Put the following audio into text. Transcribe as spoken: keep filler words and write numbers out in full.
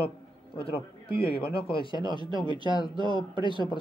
Otros pibes que conozco decían, no, yo tengo que echar dos presos por